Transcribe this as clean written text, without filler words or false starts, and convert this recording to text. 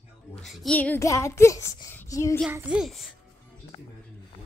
You got this. You got this.